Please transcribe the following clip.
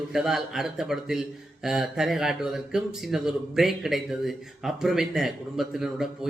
விட்டதால் அடுத்த படத்தில் தலை காட்டுவதற்கும் சின்னதொரு பிரேக் கிடைத்தது. அப்புறம் என்ன, குடும்பத்தினருடன் போய்.